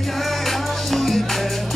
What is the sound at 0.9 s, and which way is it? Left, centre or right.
Music, centre.